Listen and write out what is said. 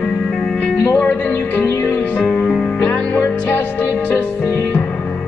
More than you can use, and we're tested to see.